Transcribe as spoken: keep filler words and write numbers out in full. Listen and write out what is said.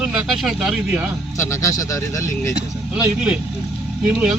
ನಕಾಶೆ ದಾರಿ ಇದೆಯಾ? Sir, ನಕಾಶೆ ದಾರಿದಲ್ಲಿ ಹಿಂಗೈತೆ sir. ಅಲ್ಲ, ಇರ್ಲಿ, ನೀನು.